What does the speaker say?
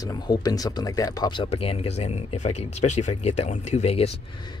And I'm hoping something like that pops up again, because then if I could, especially if I could get that one to Vegas,